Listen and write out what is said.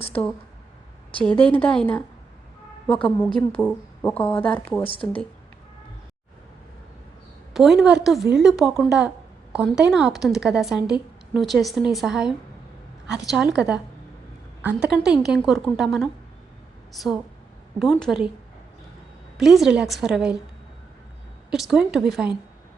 తో చేదైనదా అయినా ఒక ముగింపు, ఒక ఓదార్పు వస్తుంది. పోయిన వారితో వీళ్ళు పోకుండా కొంతైనా ఆపుతుంది కదా శాండీ నువ్వు చేస్తున్న ఈ సహాయం. అది చాలు కదా, అంతకంటే ఇంకేం కోరుకుంటాం మనం? So don't worry, please relax for a while, it's going to be fine.